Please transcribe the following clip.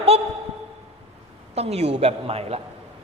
ปุ๊บ ต้องอยู่แบบใหม่ละ